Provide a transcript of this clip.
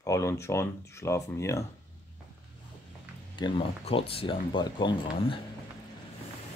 Paul und John, die schlafen hier. Gehen mal kurz hier an den Balkon ran.